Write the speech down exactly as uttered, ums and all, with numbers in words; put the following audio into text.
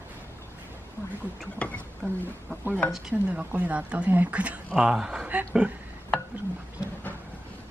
아, 이거 저거 나는 막걸리 안 시켰는데 막걸리 나왔다고 생각했거든. 아. 이런 막걸리.